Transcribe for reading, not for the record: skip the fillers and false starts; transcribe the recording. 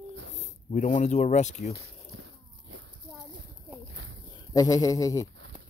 We don't want to do a rescue. Yeah, this is safe. Hey, hey, hey, hey, hey.